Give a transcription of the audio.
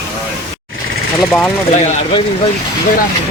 అట్లా బాగున్నాడు.